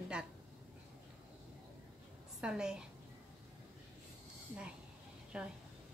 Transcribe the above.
Đặt so le. Đây, rồi.